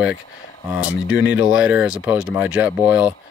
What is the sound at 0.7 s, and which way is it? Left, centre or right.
Speech, centre.